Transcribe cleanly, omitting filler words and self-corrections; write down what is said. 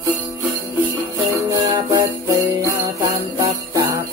Seng quét quay san tắc cha.